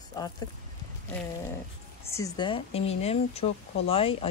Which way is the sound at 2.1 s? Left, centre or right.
Centre.